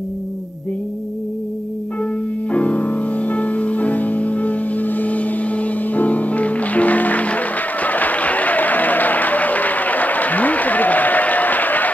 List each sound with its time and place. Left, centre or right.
2.5 s music: left